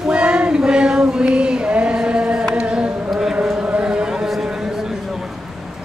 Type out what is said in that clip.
When will we ever learn?